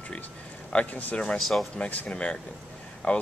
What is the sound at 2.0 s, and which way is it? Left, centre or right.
Speech, left.